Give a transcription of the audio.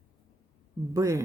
Б.